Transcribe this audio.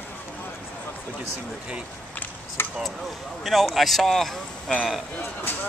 What you seen the tape so far? You know, I saw.